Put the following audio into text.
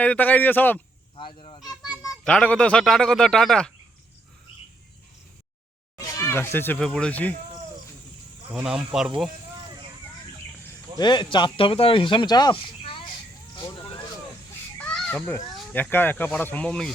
এই টাকাই দিয়ে সব টাটা কোথাও সব, টাটা কোথাও, টাটা। গাছে চেপে পড়েছি, এখন আম পারবো। এ চাপতে হবে তার হিসাবে চাপ চাপবে, একা একা পারা সম্ভব নাকি?